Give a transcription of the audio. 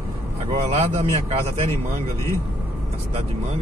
Agora lá da minha casa até em Manga ali, na cidade de Manga,